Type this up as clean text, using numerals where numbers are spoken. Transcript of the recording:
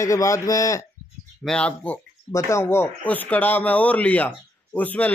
के बाद में मैं आपको बताऊं, वो उस कड़ा में और लिया, उसमें।